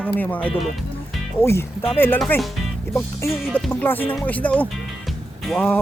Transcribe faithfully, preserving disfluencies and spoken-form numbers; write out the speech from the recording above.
Kami mga idol oh. Uy, dami, lalaki. Ibang, ay, iba't ibang klase ng mga isda oh. Wow.